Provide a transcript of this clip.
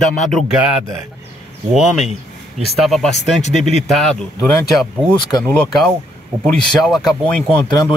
Da madrugada. O homem estava bastante debilitado. Durante a busca no local, o policial acabou encontrando